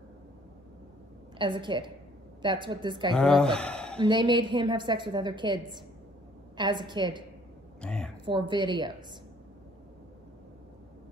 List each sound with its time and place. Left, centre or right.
1.4 s a woman's voice: centre
3.2 s speech: centre
4.0 s a woman's voice: centre
7.8 s a sound: centre
8.3 s a woman's voice: centre